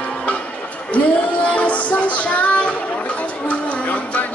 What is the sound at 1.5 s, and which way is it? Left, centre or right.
Music, left.